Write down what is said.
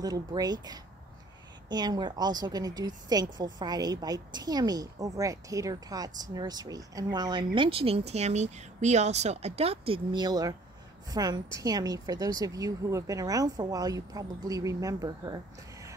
Little break. And we're also going to do Thankful Friday by Tammy over at Tater Tots Nursery. And while I'm mentioning Tammy, we also adopted Mila from Tammy. For those of you who have been around for a while, you probably remember her.